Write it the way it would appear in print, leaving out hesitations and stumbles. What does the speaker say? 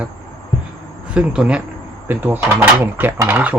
ซึ่งตัวเนี้ยเป็นตัวของใหม่ที่ผมแกะเอามาให้ชม